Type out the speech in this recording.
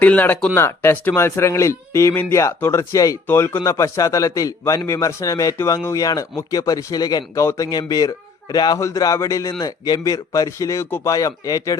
നടക്കുന്ന ടെസ്റ്റ് മത്സരങ്ങളിൽ team India തുടർച്ചയായി തോൽക്കുന്ന പശ്ചാത്തലത്തിൽ വൻ വിമർശനമേറ്റുവാങ്ങുകയാണ് മുഖ്യ പരിശീലകൻ ഗൗതം ഗംഭീർ. രാഹുൽ ദ്രാവിഡിൽ നിന്ന് ഗംഭീർ പരിശീലക കുപ്പായം ഏറ്റെടുത്ത.